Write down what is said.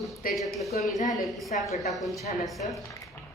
त्याच्यातलं कमी झालं की साखर टाकून छान असं.